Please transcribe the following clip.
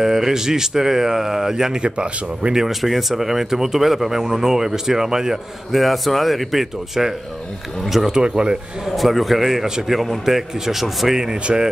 resistere agli anni che passano. Quindi è un'esperienza veramente molto bella, per me è un onore vestire la maglia della nazionale. Ripeto, c'è un giocatore quale Flavio Carrera, c'è Piero Montecchi, c'è Solfrini, c'è